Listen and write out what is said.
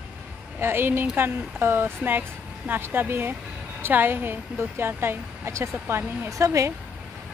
Evening का snacks नाश्ता भी है, चाय है, 2-4 टाइम अच्छा सा पानी है, सब है।